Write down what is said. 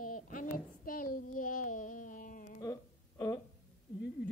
And it's still yeah. You.